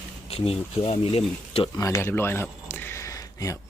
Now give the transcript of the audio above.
คือว่ามีเล่มจดมาแล้วเรียบร้อยนะครับ นี่ครับ